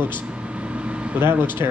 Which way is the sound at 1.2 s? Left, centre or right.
Right.